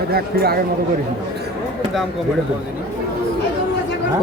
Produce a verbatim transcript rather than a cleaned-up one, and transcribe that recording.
দেখ, ফির আগের মতো করিস না। দাম কম।